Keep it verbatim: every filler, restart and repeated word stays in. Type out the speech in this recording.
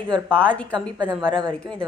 இது ஒரு பாதி கம்பி பதம் வர வரைக்கும் இதை.